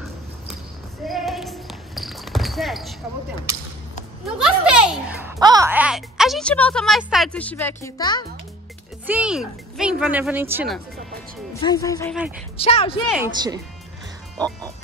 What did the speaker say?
6, 7, acabou o tempo. Não gostei. Ó, a gente volta mais tarde se estiver aqui, tá? Sim, vem, Valentina. Vai, vai, vai, vai. Tchau, gente.